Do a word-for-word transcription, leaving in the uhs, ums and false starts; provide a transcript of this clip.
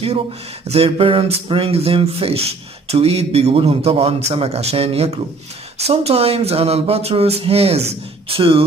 يطيروا. Their parents bring them fish to eat، بيجيبوا لهم طبعا سمك عشان ياكلوا. Sometimes an albatross has to.